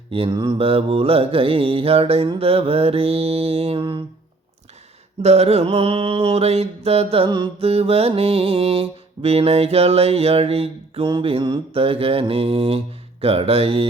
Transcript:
இன்ப உலகை அடைந்தவரே. தருமம் உரைத்த தந்துவனே, வினைகளை அழிக்கும் விந்தகனே, கடை.